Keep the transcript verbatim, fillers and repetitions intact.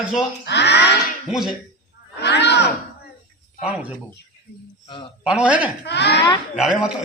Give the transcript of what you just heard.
છો? શું છે? પાણું છે બહુ પાણો હે ને? એટલે હવે.